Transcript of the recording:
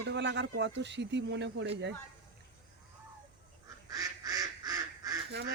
ছোটবেলাকার কত স্মৃতি মনে পড়ে যায়।